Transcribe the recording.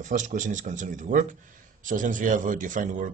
The first question is concerned with work. So since we have defined work